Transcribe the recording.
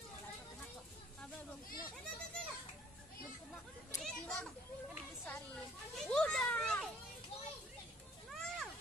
Kena kok. Abah belum kena. Belum kena. Kecilan kan dibesarin. Udah.